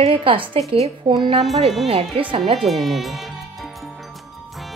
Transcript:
এর কাছ থেকে ফোন নাম্বার এবং অ্যাড্রেস আমরা জেনে নেব।